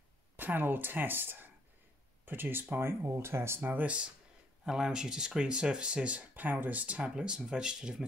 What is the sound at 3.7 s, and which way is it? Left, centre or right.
Speech, right.